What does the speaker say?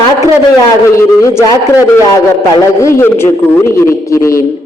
ஜாக்கிரதையாக இரு, ஜாக்கிரதையாக பழகு என்று கூறியிருக்கிறேன்.